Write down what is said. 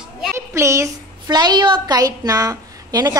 Please fly your கைட்னா எனக்கு.